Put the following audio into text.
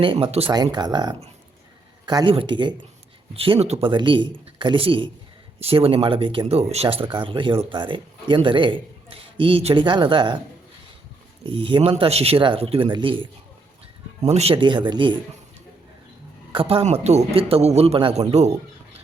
ಮತ್ತು ಸಾಯಂಕಾಲ ಖಾಲಿ ಹೊಟ್ಟೆಗೆ ಜೇನುತುಪ್ಪದಲ್ಲಿ ಕಲಿಸಿ ಸೇವನೆ ಮಾಡಬೇಕೆಂದು ಶಾಸ್ತ್ರಕಾರರು ಹೇಳುತ್ತಾರೆ. ಎಂದರೆ ಈ ಚಳಿಗಾಲದ ಈ ಹೇಮಂತ ಶಿಶಿರ ಋತುವಿನಲ್ಲಿ ಮನುಷ್ಯ ದೇಹದಲ್ಲಿ ಕಫ ಮತ್ತು ಪಿತ್ತವು ಉಲ್ಬಣಗೊಂಡು.